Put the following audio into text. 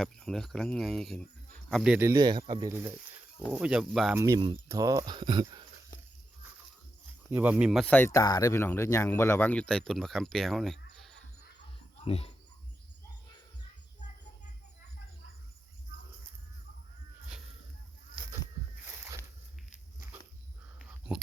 ครับพี่น้องเด้อกำลังไงขึ้น อัปเดตเรื่อยๆครับอัปเดตเรื่อยๆโอ้ยอย่าบามิมท้อ อย่าบามิมมาใส่ตาเด้อพี่น้องเด้อยังบ่ระวังอยู่ใต้ต้นมะขามแปรเฮานี่ นี่